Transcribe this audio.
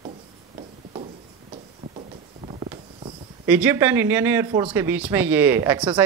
Egypt and Indian air force के बीच में ये एक्सरसाइज।